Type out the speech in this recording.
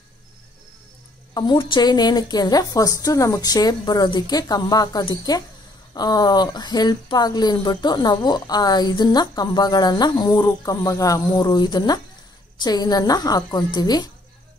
ಆ 3 ಚೈನ್ ಏನಕ್ಕೆ ಅಂದರೆ ಫಸ್ಟು ನಮಗೆ ಶೇಪ್ ಬರೋದಕ್ಕೆ, ಕಂಬ ಹಾಕೋದಕ್ಕೆ ಹೆಲ್ಪ್ ಆಗಲಿ ಅಂದ್ಬಿಟ್ಟು ನಾವು ಇದನ್ನು ಕಂಬಗಳನ್ನು 3 ಕಂಬಗಳ 3 ಇದನ್ನು ಚೈನನ್ನು ಹಾಕ್ಕೊತೀವಿ.